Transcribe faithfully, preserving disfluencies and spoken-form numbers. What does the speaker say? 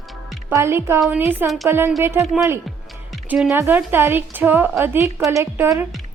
પાલિકાઓની સંકલન બેઠક મળી. જૂનાગઢ, તારીખ છ. અધિક કલેક્ટર.